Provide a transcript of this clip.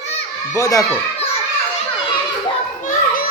ब दाखव.